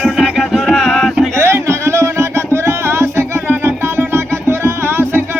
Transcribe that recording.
ఏ నగలు నాకద్దురా శంకరుడా, నట్టాలు నాకద్దురా శంకరుడా.